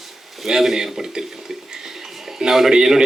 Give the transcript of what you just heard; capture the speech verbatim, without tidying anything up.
வேதனை ஏற்படுத்தியிருக்கிறது. நான் என்னுடைய என்னுடைய.